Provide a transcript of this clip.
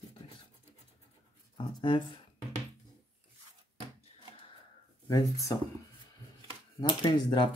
Tutaj są AF. Więc co? Napiąć zdrapkę.